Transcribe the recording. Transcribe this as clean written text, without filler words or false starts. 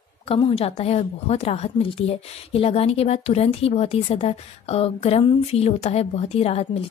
कम हो जाता है और बहुत राहत मिलती है। ये लगाने के बाद तुरंत ही बहुत ही ज़्यादा गर्म फील होता है, बहुत ही राहत मिलती।